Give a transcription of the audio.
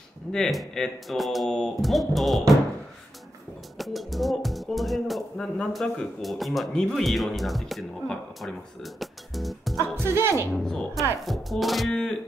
で、もっとこの辺のなんとなくこう今鈍い色になってきてるの分かります？あ、すでに。そう。はい。こういう。